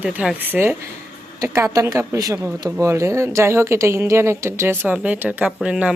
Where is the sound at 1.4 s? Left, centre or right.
Right.